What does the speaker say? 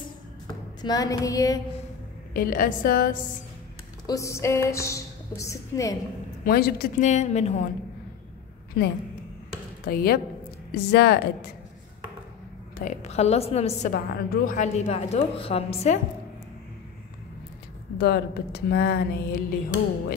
8 هي الأساس أس إيش؟ أس 2. وين جبت 2؟ من هون 2. طيب زائد، طيب خلصنا من 7، نروح على اللي بعده، 5 ضرب 8 اللي هو.